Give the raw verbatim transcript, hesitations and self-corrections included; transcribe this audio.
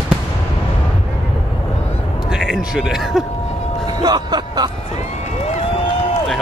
Enschede.